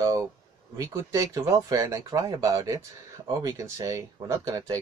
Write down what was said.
So we could take the welfare and then cry about it, or we can say we're not going to take.